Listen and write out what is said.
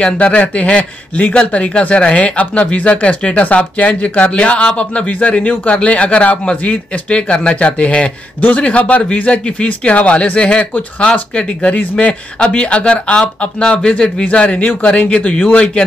अंदर रहते हैं, लीगल तरीका से रहें, अपना वीजा का स्टेटस आप चेंज कर लें या आप अपना वीजा रिन्यू कर लें अगर आप मजीद स्टे करना चाहते हैं। दूसरी खबर वीजा की फीस के हवाले से है। कुछ खास कैटेगरीज में अभी अगर आप अपना visit visa renew करेंगे तो यूएई के।